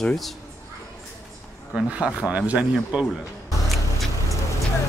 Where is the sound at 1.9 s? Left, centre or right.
Centre.